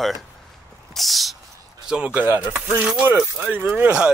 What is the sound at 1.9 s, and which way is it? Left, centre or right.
Speech, centre.